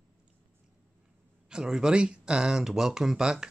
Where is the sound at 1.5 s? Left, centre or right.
Centre.